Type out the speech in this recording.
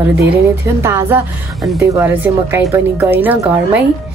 धेरै नै थियो नि त आज, अनि त्यही भएर चाहिँ म कहीँ पनि गइनँ, घरमै।